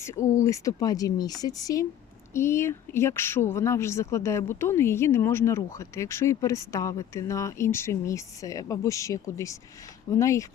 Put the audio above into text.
У листопаді місяці. І якщо вона вже закладає бутони, її не можна рухати. Якщо її переставити на інше місце або ще кудись, вона їх